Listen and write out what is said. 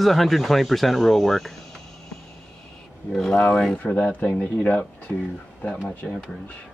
This is 120% rule work. You're allowing for that thing to heat up to that much amperage.